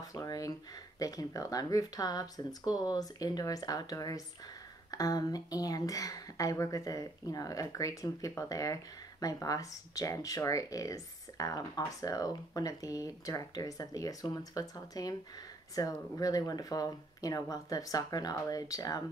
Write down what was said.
Flooring. They can build on rooftops and schools, indoors, outdoors. And I work with a great team of people there. My boss, Jen Short, is also one of the directors of the U.S. Women's Futsal team. So really wonderful, wealth of soccer knowledge.